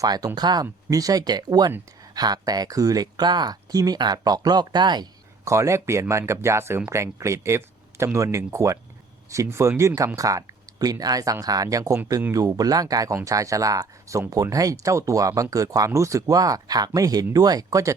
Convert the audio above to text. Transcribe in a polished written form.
ฝ่ายตรงข้ามมิใช่แกะอ้วน หากแต่คือเหล็กกล้าที่ไม่อาจปลอกลอกได้ ขอแลกเปลี่ยนมันกับยาเสริมแกร่งเกรด F จำนวน1ขวด ฉินเฟิงยื่นคำขาด กลิ่นอายสังหารยังคงตรึงอยู่บนร่างกายของชายชรา ส่งผลให้เจ้าตัวบังเกิดความรู้สึกว่าหากไม่เห็นด้วยก็จะ